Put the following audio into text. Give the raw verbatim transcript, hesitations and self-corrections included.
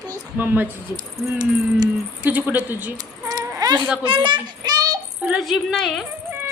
मम्माची जीभ. हम्म. तुझी कुठे? तुझी तुझी दाखव तुझी. तुला जीभ नाही आहे?